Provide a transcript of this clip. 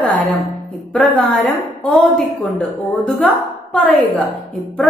ഇപ്രകാരം ഓതിക്കൊണ്ട്, ഓതുക പറയുക.